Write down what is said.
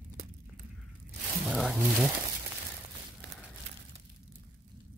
아닌데?